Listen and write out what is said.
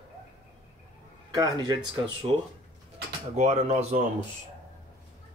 Carne já descansou. Agora nós vamos